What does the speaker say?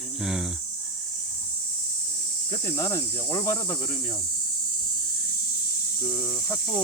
예. 그때 나는 이제 올바르다 그러면 그 학부.